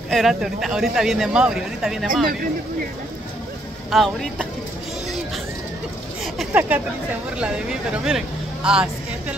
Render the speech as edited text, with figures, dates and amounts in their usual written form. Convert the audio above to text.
Espérate, ahorita viene Mauri, ahorita viene Mauri. Ahorita. Esta Catherine se burla de mí, pero miren. Así, esta es